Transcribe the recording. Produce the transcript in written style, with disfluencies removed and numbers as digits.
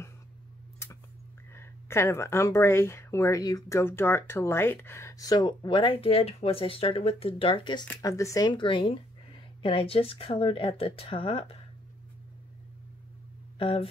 Kind of an ombre where you go dark to light. So what I did was I started with the darkest of the same green, and I just colored at the top of